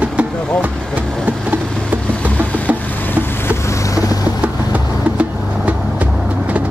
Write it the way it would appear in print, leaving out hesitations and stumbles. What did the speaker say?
Wieder raufgekommen.